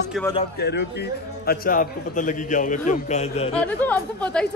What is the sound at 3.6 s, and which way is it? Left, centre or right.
Speech, centre.